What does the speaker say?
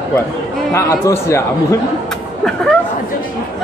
다 아저씨야, 아무리. 아저씨.